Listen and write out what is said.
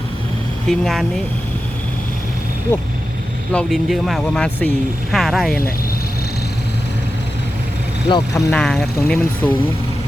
ทีมงานนี้ โอ้ ลอกดินเยอะมากประมาณ4-5 ไร่นั่นแหละ ลอกทำนาครับตรงนี้มันสูง